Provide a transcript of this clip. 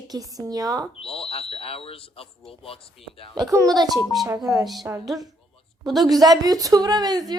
Kesin ya. Well, after hours of Roblox being down, Bakın, bu da çekmiş arkadaşlar. Dur. Bu da güzel bir YouTuber'a benziyor.